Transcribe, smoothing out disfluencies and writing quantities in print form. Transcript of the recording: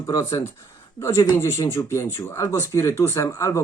Do 95%, albo spirytusem, albo